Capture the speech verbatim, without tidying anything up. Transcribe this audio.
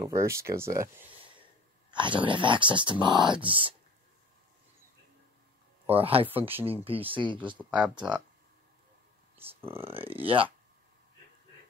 Xenoverse, because uh, I don't have access to mods. Or a high-functioning P C, just a laptop. So, uh, yeah.